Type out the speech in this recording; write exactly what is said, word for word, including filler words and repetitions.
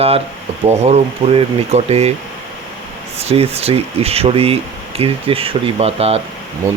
বহরমপুরের নিকটে শ্রী শ্রী ঈশ্বরী কিরীটেশ্বরী মাতার মন্দির।